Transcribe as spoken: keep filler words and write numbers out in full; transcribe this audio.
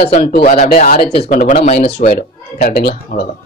One two, அதை அப்படியே RHS கொண்டு போனால் மைனஸ் டூ ஆகிடும். கரெக்டுங்களா? அவ்வளோதான்.